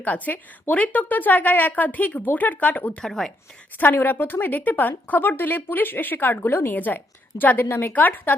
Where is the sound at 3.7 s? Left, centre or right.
Left.